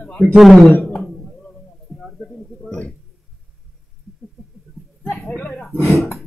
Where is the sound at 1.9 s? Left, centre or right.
Centre.